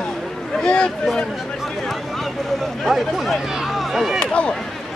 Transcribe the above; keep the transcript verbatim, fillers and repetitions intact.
هاي خذها. توا.